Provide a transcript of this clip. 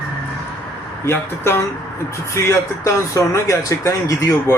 Tütsüyü yaktıktan sonra gerçekten gidiyor bu.